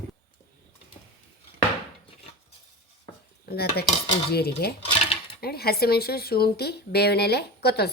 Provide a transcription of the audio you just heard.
ಒಂದು ಅರ್ಧ tea spoon ಜೀರಿಗೆ. ನೋಡಿ, ಹಸಿಮೆಣಸು, ಶುಂಠಿ, ಬೇವಿನೆಲೆ, ಕೊತ್ತಂಬರಿ.